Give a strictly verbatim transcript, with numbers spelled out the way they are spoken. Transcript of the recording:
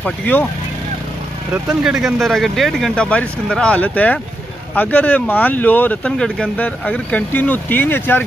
फट गयो। रतनगढ़ के अंदर अगर डेढ़ घंटा बारिश के अंदर हालत है, अगर मान लो रतनगढ़ के अंदर अगर कंटिन्यू तीन या चार।